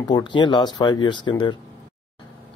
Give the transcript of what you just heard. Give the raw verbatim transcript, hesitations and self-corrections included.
Import की हैं last five years के अंदर।